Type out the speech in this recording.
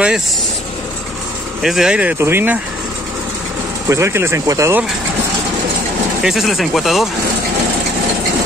Es de aire de turbina. Pues ver que el desencuetador, ese es el desencuetador.